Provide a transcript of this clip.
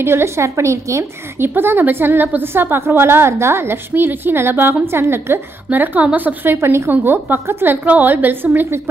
வீடியோவில் ஷேர் பண்ணியிருக்கேன். இப்போ தான் நம்ம சேனலில் புதுசாக பார்க்குறவாளா இருந்தால் லக்ஷ்மி ருச்சி நலபாகம் சேனலுக்கு மறக்காமல் சப்ஸ்கிரைப் பண்ணிக்கோங்க. பக்கத்தில் இருக்கிற ஆல் பெல் சிம்மில் கிளிக்.